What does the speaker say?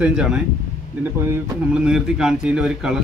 ചേഞ്ചാണ്. ഇതിന്റെ ഇപ്പോൾ നമ്മൾ നിർത്തി കാണിച്ചതിന്റെ ഒരു കളർ.